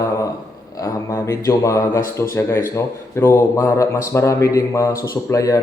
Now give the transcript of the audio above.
Medyo magastos siya guys, no? Pero mas marami ding masusuplayan.